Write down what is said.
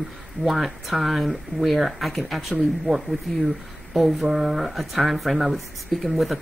want time where I can actually work with you over a time frame. I was speaking with a